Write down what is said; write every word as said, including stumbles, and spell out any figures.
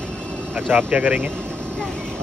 अच्छा, आप क्या करेंगे?